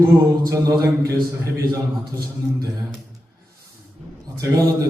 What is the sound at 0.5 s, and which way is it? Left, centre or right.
Speech, right.